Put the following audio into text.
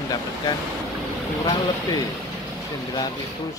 Mendapatkan kurang lebih 9.000.